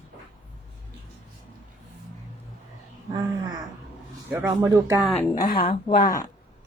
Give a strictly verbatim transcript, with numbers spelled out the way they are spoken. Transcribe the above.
อ่า เดี๋ยวเรามาดูกันนะคะว่า